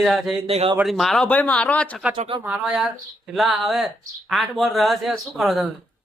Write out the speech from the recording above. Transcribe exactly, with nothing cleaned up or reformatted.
રહ્યા છે એ જ નહીં ખબર પડતી. મારો ભાઈ, મારો છક્કા ચોક્કા મારો યાર. એટલે હવે આઠ બોલ રહ્યા છે, શું કરો તમે?